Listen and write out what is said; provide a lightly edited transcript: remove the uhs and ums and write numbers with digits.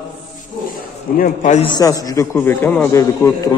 Buni ham pozitsiyasi juda ko'p ekan. Mana bu yerda ko'rib turibman.